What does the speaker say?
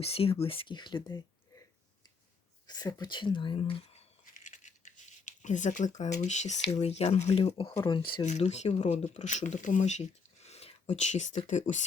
Усіх близьких людей. Все, починаємо. Я закликаю вищі сили, янголів, охоронців, духів роду, прошу, допоможіть очистити усі.